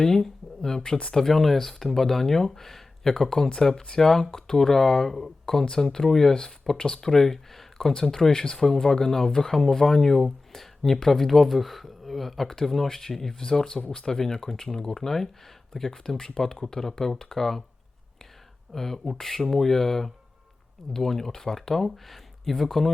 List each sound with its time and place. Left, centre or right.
0.0 s speech: centre
18.7 s speech: centre